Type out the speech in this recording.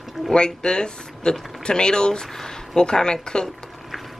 Like this, the tomatoes will kind of cook.